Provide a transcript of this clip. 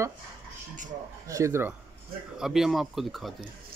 शिदरा अभी हम आपको दिखाते हैं।